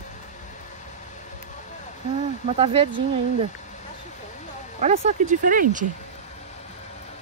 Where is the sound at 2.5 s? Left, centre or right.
Centre.